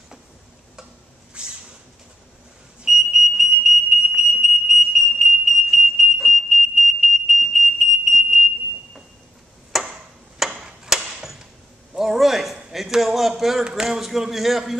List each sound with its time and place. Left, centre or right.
1.4 s a sound: centre
2.8 s smoke detector: centre
9.7 s ping: centre
10.5 s chop: centre
12.0 s a sound: centre
12.7 s a man's voice: centre